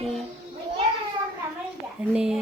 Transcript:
અને.